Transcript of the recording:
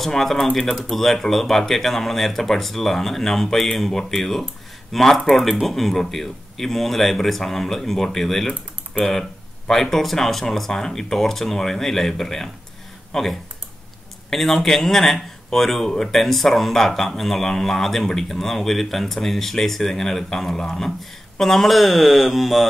മാത്രം നമുക്ക് ഇതിന്റെ അകത്ത് പുതുതായിട്ടുള്ളത്, ബാക്കിയൊക്കെ നമ്മൾ നേരത്തെ പഠിച്ചിട്ടുള്ളതാണ്. നംപൈ ഇമ്പോർട്ട് ചെയ്തു, മാറ്റ്പ്ലോട്ട്ലിബും ഇമ്പോർട്ട് ചെയ്തു. ഈ മൂന്ന് ലൈബ്രറീസാണ് നമ്മൾ ഇമ്പോർട്ട് ചെയ്തത്. അതിൽ പൈടോർച്ചിന് ആവശ്യമുള്ള സാധനം ഈ ടോർച്ച് എന്ന് പറയുന്ന ഈ ലൈബ്രറിയാണ്. ഓക്കെ, ഇനി നമുക്ക് എങ്ങനെ ഒരു ടെൻസർ ഉണ്ടാക്കാം എന്നുള്ളതാണ് നമ്മൾ ആദ്യം പഠിക്കുന്നത്. നമുക്കൊരു ടെൻസർ ഇനിഷ്യലൈസ് ചെയ്ത് എങ്ങനെ എടുക്കാം എന്നുള്ളതാണ്. അപ്പോൾ നമ്മൾ